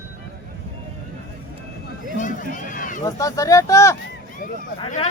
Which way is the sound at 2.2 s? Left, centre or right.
Left.